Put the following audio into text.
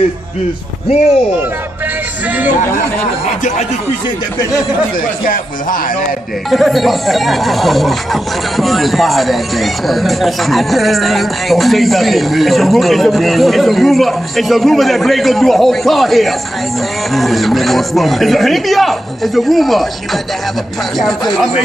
This war. I just appreciate that bitch. The cat was high that day. He was high that day. Don't say nothing. It's a rumor. It's a rumor that Blade gonna do a whole car here. Hear me out. It's a rumor. I